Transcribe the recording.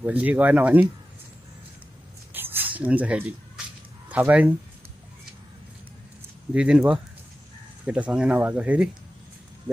भोलिदेखि गएन भने हुन्छ फेरि, थाहा पाएँ नि। 2 दिन भयो केटासँगै नभएको फेरि।